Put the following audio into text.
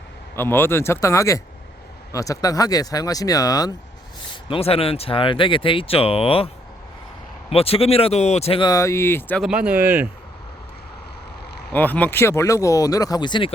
뭐든 적당하게 사용하시면 농사는 잘 되게 돼 있죠. 뭐 지금이라도 제가 이 작은 마늘 한번 키워 보려고 노력하고 있으니까.